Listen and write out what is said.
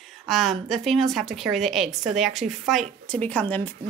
The females have to carry the eggs, so they actually fight to become the